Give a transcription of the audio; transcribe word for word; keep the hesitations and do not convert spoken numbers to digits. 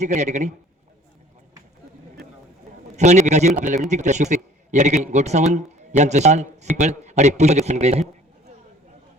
या ठिकाणी सन्माननीय विकासजी, आपल्याला विनंती करतो, या ठिकाणी गोट सावंत यांचं शाल, श्रीफळ आणि पुष्प आहे.